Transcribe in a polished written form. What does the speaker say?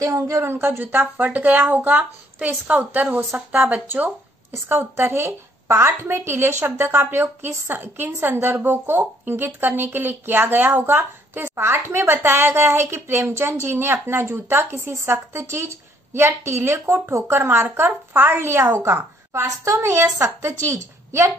होंगे और उनका जूता फट गया होगा। तो इसका उत्तर हो सकता है बच्चों, इसका उत्तर है पाठ में टीले शब्द का प्रयोग किन संदर्भों को इंगित करने के लिए किया गया होगा। तो इस पाठ में बताया गया है कि प्रेमचंद जी ने अपना जूता किसी सख्त चीज या टीले को ठोकर मारकर फाड़ लिया होगा। वास्तव में यह सख्त चीज या